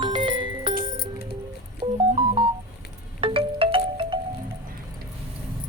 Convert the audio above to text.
ఎవరు?